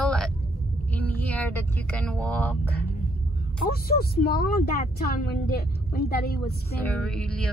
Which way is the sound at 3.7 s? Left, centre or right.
Left.